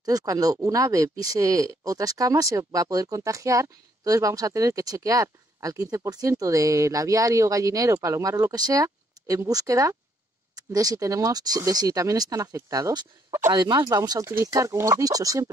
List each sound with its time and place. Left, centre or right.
0.0 s speech: right
13.5 s speech: right
13.7 s speech: right